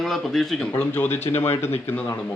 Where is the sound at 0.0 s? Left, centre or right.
Centre.